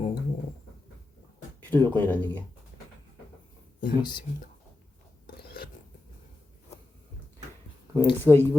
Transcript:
필요 조건이라는 얘기야. 예, 알겠습니다. 그럼 x가 2분의